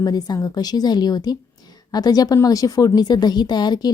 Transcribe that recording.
मध्ये सांगा कशी झाली होती. आता जे आपण मगाशी फोडणीचं दही तयार केलं.